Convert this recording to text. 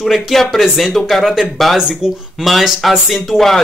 Que apresenta o caráter básico mais acentuado.